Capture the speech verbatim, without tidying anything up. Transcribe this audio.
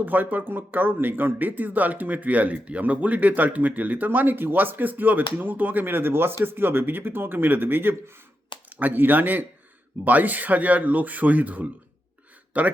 ভয় পাওয়ার কোনো কারণ নেই, কারণ death is the ultimate reality. আমরা বলি death ultimate reality, তার মানে কি? ওয়ার্স্ট কেস কী হবে? তৃণমূল তোমাকে মেরে দেবে। ওয়ার্স্ট কেস কী হবে? বিজেপি তোমাকে মেরে দেবে। এই যে আজ ইরানে বাইশ হাজার লোক শহীদ হলো, তারা।